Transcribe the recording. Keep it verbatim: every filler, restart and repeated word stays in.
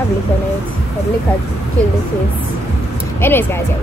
Have liquor night, but liquor kill the taste. Anyways, guys, yeah.